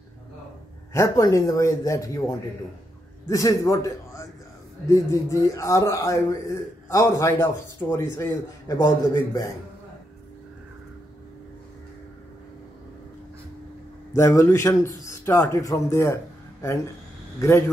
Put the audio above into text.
happened in the way that he wanted to. This is what our side of story says about the Big Bang. The evolution started from there and gradually.